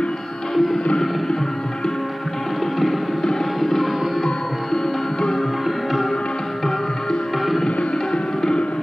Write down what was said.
(no speech)